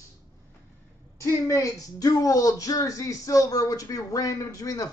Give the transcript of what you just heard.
Teammates dual jersey silver, which will be random between the